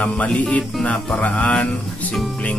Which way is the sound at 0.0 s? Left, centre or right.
Left.